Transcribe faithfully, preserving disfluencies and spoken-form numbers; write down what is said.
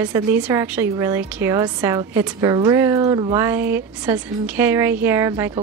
And these are actually really cute. So it's maroon, white, says M K right here, Michael.